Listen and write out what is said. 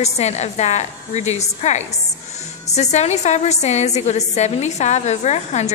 of that reduced price. So 75% is equal to 75 over 100.